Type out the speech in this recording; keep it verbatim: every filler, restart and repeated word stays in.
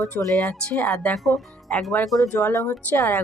চলে যাচ্ছে। আর দেখো একবার করে জল হচ্ছে আর।